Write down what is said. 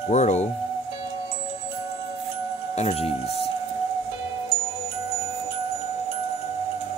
Squirtle. Energies.